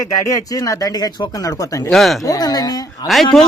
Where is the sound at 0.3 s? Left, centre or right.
Left.